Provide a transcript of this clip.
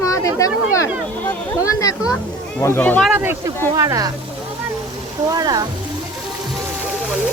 মহাদেব দেখো বাবা, বাবান দেখো, ফোয়ারা দেখছে, ফোয়ারা ফোয়ারা।